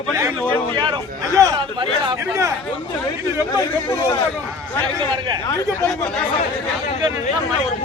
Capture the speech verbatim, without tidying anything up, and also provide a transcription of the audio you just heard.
ஐயா, இருங்க. இது ரொம்ப ரொம்ப ஓவராகும். நீங்க போங்க.